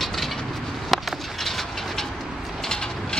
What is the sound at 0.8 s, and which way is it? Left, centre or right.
Bird, centre.